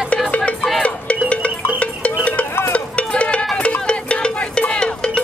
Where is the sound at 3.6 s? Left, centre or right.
Left.